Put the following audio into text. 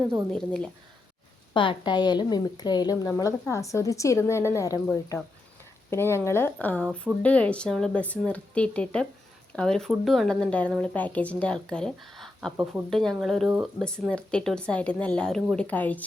തോന്നിയിരുന്നില്ല. പാട്ടായാലും mimicry ആയാലും നമ്മളതൊക്കെ ആസ്വദിച്ചിരുന്ന് തന്നെ നേരം പോയിട്ടോ. പിന്നെ ഞങ്ങൾ ഫുഡ് കഴിച്ച് നമ്മൾ ബസ് നിർത്തിയിട്ടിട്ട് അവർ ഫുഡ് കൊണ്ടുവന്നിട്ടുണ്ടായിരുന്നു, നമ്മൾ പാക്കേജിന്റെ ആൾക്കാർ. അപ്പോൾ ഫുഡ് ഞങ്ങളൊരു ബസ് നിർത്തിയിട്ട് ഒരു സൈഡിൽ നിന്ന് എല്ലാവരും കൂടി കഴിച്ചു.